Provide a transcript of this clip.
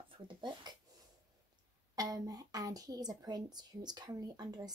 Through the book. And he is a prince who is currently under a